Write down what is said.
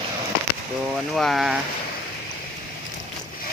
To anua.